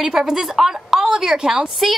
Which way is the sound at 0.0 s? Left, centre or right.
Centre.